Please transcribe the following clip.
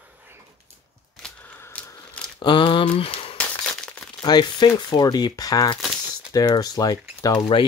I think for the packs, there's like the